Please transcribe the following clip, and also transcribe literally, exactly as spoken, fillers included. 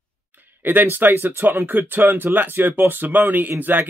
It then states that Tottenham could turn to Lazio boss Simone Inzaghi.